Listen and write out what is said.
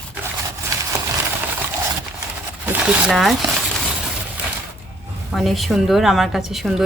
একটি গ্লাস, অনেক সুন্দর, আমার কাছে সুন্দর।